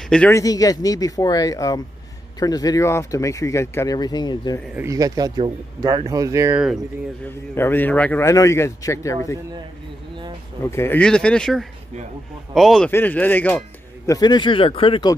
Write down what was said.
Is there anything you guys need before I turn this video off to make sure you guys got everything? Is there, you guys got your garden hose there? And everything's right. I know you guys checked everything. In there, everything's in there. So. Okay. Are you the finisher? Yeah. Oh, the finisher. There they go. The finishers are critical.